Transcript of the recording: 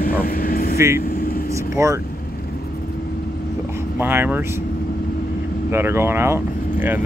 Our feet support Mahaimers that are going out, and